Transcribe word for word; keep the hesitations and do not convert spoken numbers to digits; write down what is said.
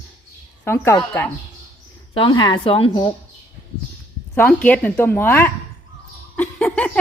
สองเก้ากัน สองห้าสองหก สองเกตนั่นตัวหมอ